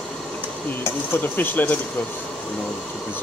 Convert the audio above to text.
We put the fish later because, you know, to preserve.